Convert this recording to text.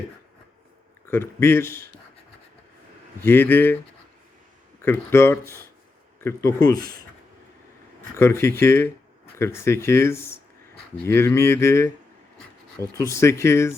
41, 7, 44, 49, 42, 48, 27, 38.